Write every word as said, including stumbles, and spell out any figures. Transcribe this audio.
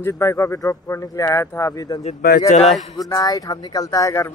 रंजीत भाई को अभी ड्रॉप करने के लिए आया था, अभी रंजीत भाई चला। गुड नाइट, हम निकलता है घर।